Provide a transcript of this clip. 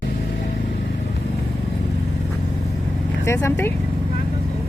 Say something?